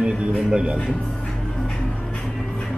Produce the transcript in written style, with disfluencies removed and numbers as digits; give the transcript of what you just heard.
Yılında geldim.